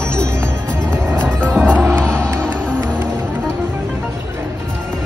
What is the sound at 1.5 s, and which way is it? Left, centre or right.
Music, centre.